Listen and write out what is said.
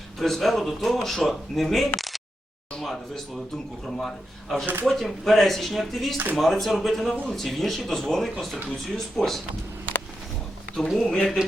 Призвело до того, що не ми громади висловили думку громади, а вже потім пересічні активісти мали це робити на вулиці в інший дозволений Конституцією спосіб. Тому ми, як